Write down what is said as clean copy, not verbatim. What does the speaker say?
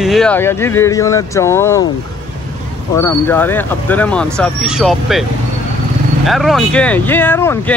ये आ गया जी रेडियो वाला चौक और हम जा रहे हैं अब्दुल रहमान साहब की शॉप पे। है रौनकें, ये है रौनकें।